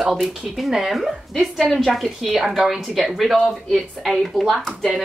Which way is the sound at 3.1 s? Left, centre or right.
Centre.